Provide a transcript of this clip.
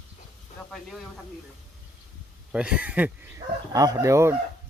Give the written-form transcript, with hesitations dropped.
แล้วไฟเลี้ยวยังไม่ทันมีเลย ไป เอาเดี๋ยว